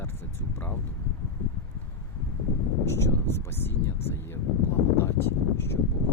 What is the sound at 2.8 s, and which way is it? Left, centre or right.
Speech, left.